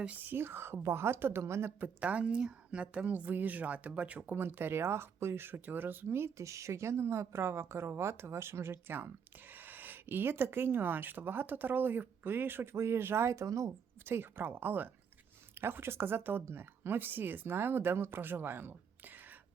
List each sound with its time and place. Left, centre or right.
0.3 s a woman's voice: right
2.0 s a woman's voice: right
4.4 s speech: right
12.7 s a woman's voice: right
14.0 s speech: right